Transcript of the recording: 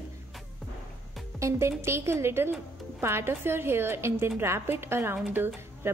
And then take a little part of your hair and then wrap it around the